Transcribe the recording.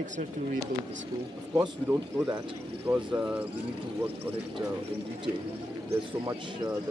Sir, to rebuild the school? Of course, we don't know that because we need to work on it in detail. There's so much that